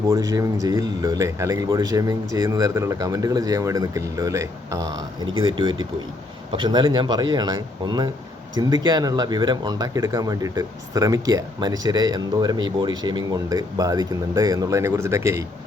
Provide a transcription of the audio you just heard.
Body shaming ചെയ്യില്ലല്ലോ അല്ലേ? അല്ലെങ്കിൽ body shaming ചെയ്യുന്ന തരത്തിലുള്ള കമൻറ്റുകൾ ചെയ്യാൻ വേണ്ടി നിൽക്കില്ലല്ലോ അല്ലേ? എനിക്ക് തെറ്റുപറ്റിപ്പോയി. പക്ഷെ എന്നാലും ഞാൻ പറയുകയാണ്, ഒന്ന് ചിന്തിക്കാനുള്ള വിവരം ഉണ്ടാക്കിയെടുക്കാൻ വേണ്ടിയിട്ട് ശ്രമിക്കുക. മനുഷ്യരെ എന്തോരം ഈ ബോഡി ഷേമിങ് കൊണ്ട് ബാധിക്കുന്നുണ്ട് എന്നുള്ളതിനെ കുറിച്ചിട്ടൊക്കെ.